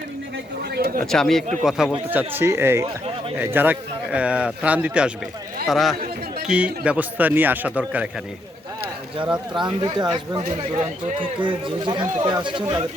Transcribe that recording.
আচ্ছা, আমি একটু কথা বলতে চাচ্ছি, এই যারা ত্রাণ দিতে আসবে তারা কি ব্যবস্থা নিয়ে আসা দরকার এখানে? যারা ত্রাণ দিতে আসবেন দূর দূরান্ত থেকে, যে যেখান থেকে আসছেন তাদের।